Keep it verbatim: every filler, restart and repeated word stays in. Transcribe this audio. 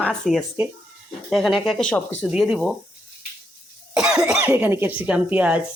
আছি আজকে। তো এখানে একে একে সব কিছু দিয়ে দিব। এখানে ক্যাপসিকাম, পেঁয়াজ।